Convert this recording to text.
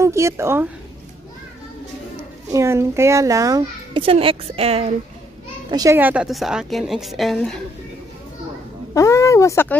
Ang cute, oh. Yan, kaya lang, it's an XL. Kasya yata to sa akin, XL. Ay, wasak ang